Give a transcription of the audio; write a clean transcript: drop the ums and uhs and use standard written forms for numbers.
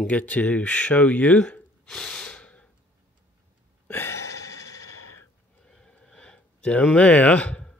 Get to show you. Down there.